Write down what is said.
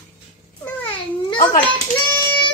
No,